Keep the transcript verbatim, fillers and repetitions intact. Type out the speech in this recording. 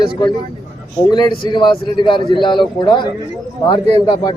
చేసుకోండి. పొంగులేటి శ్రీనివాసరెడ్డి గారి జిల్లాలో కూడా భారతీయ జనతా పార్టీ.